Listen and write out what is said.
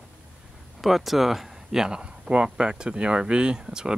But yeah, I'm gonna walk back to the RV. That's what I've